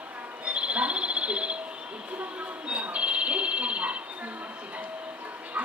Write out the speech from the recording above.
まもなく1番乗り場を電車が通過します。